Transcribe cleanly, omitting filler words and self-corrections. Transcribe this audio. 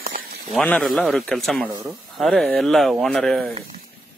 Owner ಎಲ್ಲ ಅವರು ಕೆಲಸ ಮಾಡೋರು, ಆದ್ರೆ ಎಲ್ಲ ಓನರ್.